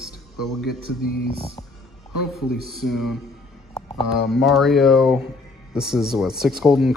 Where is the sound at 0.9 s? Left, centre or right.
Left.